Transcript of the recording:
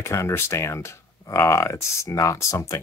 I can understand. It's not something.